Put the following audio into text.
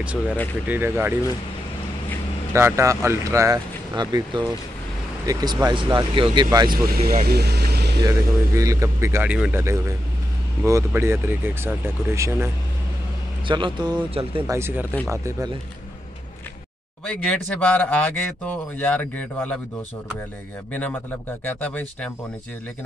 वगैरह फिटेड है गाड़ी में। टाटा अल्ट्रा है, अभी तो 21-22 लाख की होगी, 22 फुट की गाड़ी है। ये देखो भाई व्हील कप भी गाड़ी में डले हुए हैं, बहुत बढ़िया तरीके के साथ डेकोरेशन है। चलो तो चलते हैं, भाई से करते हैं बातें पहले। भाई गेट से बाहर आ गए तो यार गेट वाला भी 200 रुपया ले गया बिना मतलब का, कहता भाई स्टैंप होनी चाहिए, लेकिन।